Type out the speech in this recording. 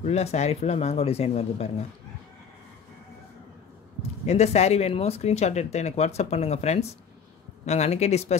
ஃபுல்லாக சாரீ ஃபுல்லாக mango design வருது பாருங்கள். எந்த சாரீ வேணுமோ ஸ்க்ரீன்ஷாட் எடுத்து எனக்கு வாட்ஸ்அப் பண்ணுங்கள் ஃப்ரெண்ட்ஸ். நாங்கள் அன்றைக்கே டிஸ்பேச்.